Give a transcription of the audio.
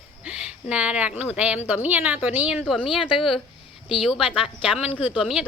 น่ารักหนูแต้มตัวเมียนะตัวนี้ตัวเมียเธอที่อยู่ประจำมันคือตัวเมีย